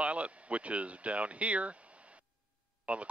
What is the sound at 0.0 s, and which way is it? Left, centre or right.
Speech, right.